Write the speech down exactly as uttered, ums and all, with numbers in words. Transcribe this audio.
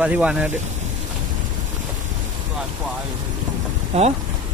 Pak Siwan ada. Hah?